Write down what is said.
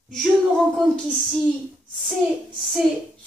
Je me rends compte qu'ici, C, C.